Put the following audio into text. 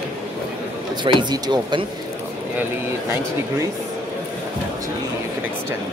It's very easy to open, nearly 90 degrees. Actually, you can extend.